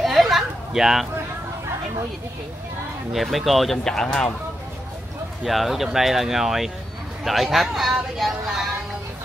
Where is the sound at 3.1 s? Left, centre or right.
Centre.